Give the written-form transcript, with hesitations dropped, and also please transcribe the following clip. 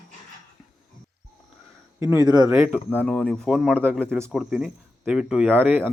ಇನ್ನು ಇದರ ರೇಟು ನಾನು ನೀವು ಫೋನ್ ಮಾಡಿದಾಗಲೇ ತಿಳಿಸ್ಕೊಡ್ತೀನಿ. ದಯವಿಟ್ಟು ಯಾರೇ.